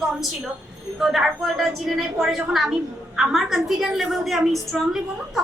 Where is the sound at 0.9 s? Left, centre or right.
Centre.